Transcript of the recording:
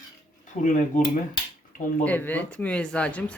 Purina gurme ton balıklı. Evet Müezzacığım.